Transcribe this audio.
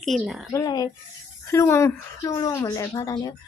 กินอ่ะ ก็เลย ร่วงร่วงร่วงหมดเลยเพราะตอนนี้